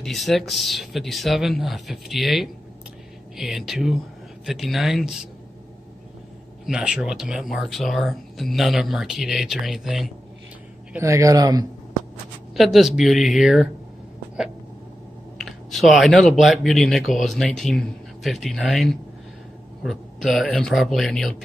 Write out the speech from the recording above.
56, 57, 58, and two 59s. I'm not sure what the mint marks are. None of them are key dates or anything. And I got this beauty here. So I know the Black Beauty nickel is 1959, with the improperly annealed.